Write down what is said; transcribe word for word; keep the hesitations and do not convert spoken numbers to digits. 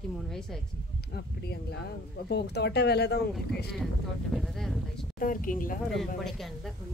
மூணு வயசு ஆச்சு. அப்படியாங்களா? அப்போ உங்க தோட்ட வேலை தான் உங்களுக்கு இஷ்டம்? தோட்ட வேலை தான் ரொம்ப இஷ்டம். தான் இருக்கீங்களா? ரொம்ப கொடைக்கானல் தான்.